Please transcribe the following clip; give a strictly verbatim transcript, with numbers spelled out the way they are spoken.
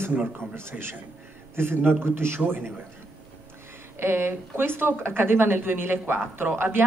Personal conversation. This is not good to show anywhere. Eh, questo accadeva nel duemilaquattro. Abbiamo